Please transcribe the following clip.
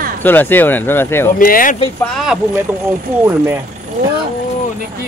โซลาร์เซลล์นั่น โซลาร์เซลล์ บ่แม่นไฟฟ้า พู้นแม่ ตรงองค์ปู่นั่นแม่ โอ้ นิกกี